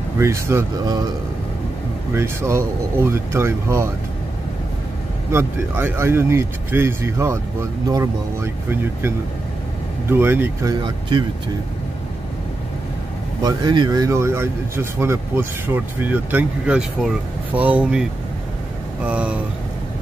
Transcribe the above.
Where it's not where it's all the time hard. Not I don't need crazy hard, but normal, like when you can do any kind of activity. But anyway, you know, I just want to post short video. Thank you guys for following me.